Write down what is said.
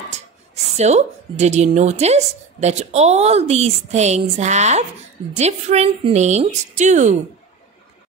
So, did you notice that all these things have different names too?